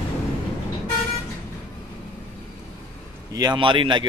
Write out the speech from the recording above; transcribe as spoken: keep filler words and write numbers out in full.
ये हमारी।